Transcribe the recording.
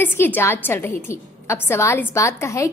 इसकी जांच चल रही थी। अब सवाल इस बात का है।